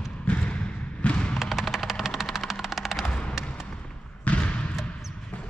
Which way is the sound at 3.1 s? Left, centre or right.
Left.